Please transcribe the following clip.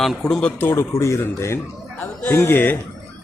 நான் குடும்பத்தோடு குடியிருந்தேன். இங்கே.